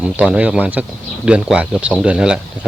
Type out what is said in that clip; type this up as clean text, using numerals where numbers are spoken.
ผมตอนไว้ประมาณสักเดือนกว่าเกือบ2 เดือนแล้วแหละนะครับ